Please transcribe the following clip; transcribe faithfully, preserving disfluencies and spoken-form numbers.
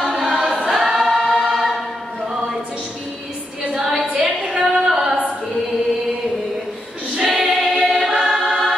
Назад. Дайте ж кисти, дайте краски. Живо!